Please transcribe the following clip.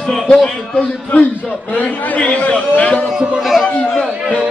Boston, throw your threes up, man. Shout out to my nigga E-Mac, man.